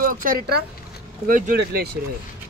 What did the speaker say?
ఒకసారి ఇట్రా, ఇగో ఇది చూడు ఎట్లా వేసారు.